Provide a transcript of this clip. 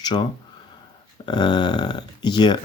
Що є.